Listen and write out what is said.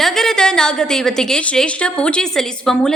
ನಗರದ ನಾಗದೇವತೆಗೆ ಶ್ರೇಷ್ಠ ಪೂಜೆ ಸಲ್ಲಿಸುವ ಮೂಲಕ.